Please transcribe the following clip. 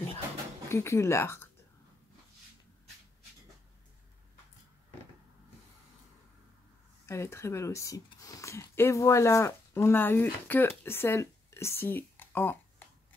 Cuculart. Elle est très belle aussi. Et voilà, on n'a eu que celle-ci en